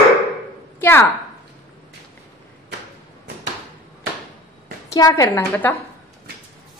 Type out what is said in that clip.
क्या क्या करना है बता?